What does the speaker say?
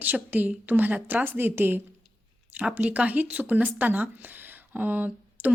शक्ती तुम्हाला त्रास देते, आपली काही चूक नसताना.